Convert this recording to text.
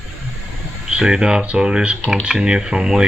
So you don't have to always continue from where